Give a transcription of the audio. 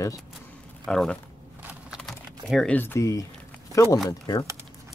Is. I don't know. Here is the filament here.